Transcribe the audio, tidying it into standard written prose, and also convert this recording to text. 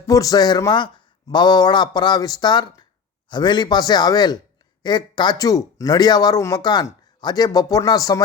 જેતપુર શહેરમાં બાવાવાડા પરા વિસ્તાર હવેલી પાસે આવેલ એક કાચું નળિયાવાળું મકાન આજે બપોરના સમય.